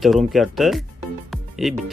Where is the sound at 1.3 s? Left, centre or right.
Centre.